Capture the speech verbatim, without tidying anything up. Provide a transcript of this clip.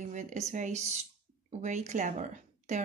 With is very, very clever. They're